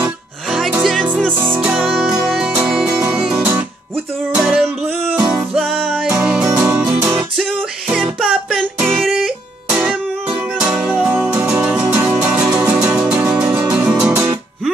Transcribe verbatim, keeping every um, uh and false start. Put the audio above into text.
I dance in the sky with the red and blue fly to hip hop and E D M.